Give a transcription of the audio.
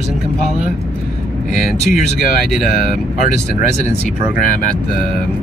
In Kampala. And 2 years ago, I did a artist in residency program at the